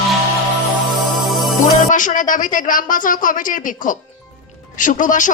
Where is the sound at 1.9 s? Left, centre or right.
Left.